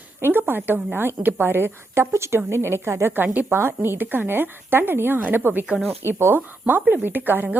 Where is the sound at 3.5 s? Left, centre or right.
Right.